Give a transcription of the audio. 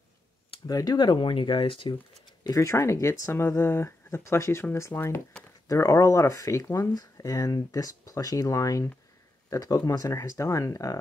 But I do gotta warn you guys too, if you're trying to get some of the plushies from this line, there are a lot of fake ones, and this plushie line that the Pokemon Center has done,